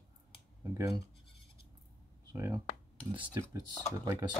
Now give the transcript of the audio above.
again. So yeah, this tip, it's like I said,